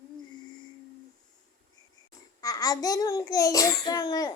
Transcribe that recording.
അതെല്ലാം കഴിഞ്ഞപ്പോ.